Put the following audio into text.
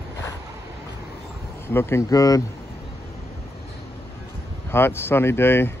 It's looking good. Hot sunny day.